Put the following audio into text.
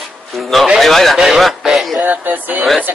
No, ahí va, ahí va. Espérate, sí.